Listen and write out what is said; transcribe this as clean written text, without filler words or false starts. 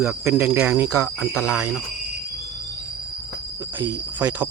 ลือกเป็นแดงๆนี่ก็อันตรายเนาะ ไอ้ไฟทอป